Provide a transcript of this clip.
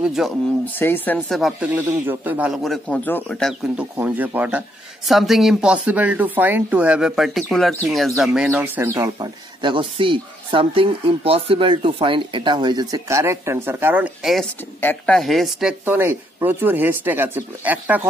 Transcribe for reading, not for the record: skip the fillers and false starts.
তুমি সেই সেন্সে ভাবতে গেলে তুমি যতই ভালো করে খোঁজো, এটা কিন্তু খুঁজে পাওয়াটা something impossible to find, to have a particular thing as the main or central part. দেখো, C, something impossible to find, এটা হয়ে যাচ্ছে কারেক্ট অ্যান্সার। কারণ একটা হেস্টেক তো নেই, প্রচুর হেস্টেক আছে। একটা।